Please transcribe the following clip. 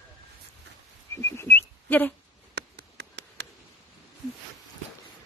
Ra đây.